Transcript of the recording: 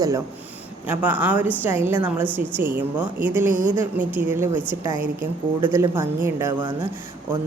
അപ്പോൾ ആ ഒരു സ്റ്റൈലിൽ നമ്മൾ സ്റ്റിച്ച് ചെയ്യുമ്പോൾ ഇതിലേത് മെറ്റീരിയൽ വെച്ചിട്ടായിരിക്കും കൂടുതൽ ഭംഗി ഉണ്ടാവുക എന്ന് ഒന്ന്.